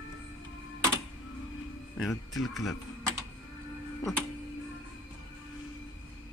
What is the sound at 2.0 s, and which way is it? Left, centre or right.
Speech, centre.